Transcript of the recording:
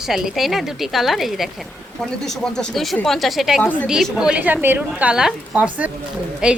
তাই না? দুটি কালার, এই যে দেখেন। অনলি 250। 250। এটা একদম ডিপ কলিজা মেরুন কালার। পার্সেল। এই।